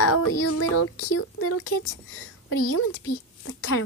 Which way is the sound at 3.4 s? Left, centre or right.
Left.